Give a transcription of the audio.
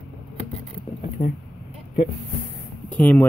Get that back there. Okay. Came with.